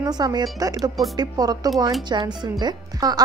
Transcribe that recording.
സമയത്ത് ഇത് പൊട്ടി പുറത്തു പോകാൻ ചാൻസ് ഉണ്ട്.